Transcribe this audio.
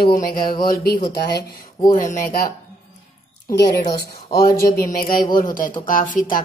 वो mega evolve भी होता है, वो है मेगा गैराडोस। और जब ये मेगा इवॉल्व होता है तो काफी।